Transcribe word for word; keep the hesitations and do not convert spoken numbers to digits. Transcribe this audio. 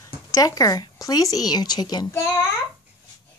Decker, please eat your chicken.